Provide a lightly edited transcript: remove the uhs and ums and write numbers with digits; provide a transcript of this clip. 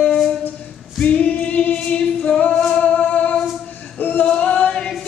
Be found like.